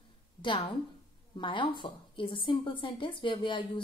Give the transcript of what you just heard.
down my offer is a simple sentence where we are using.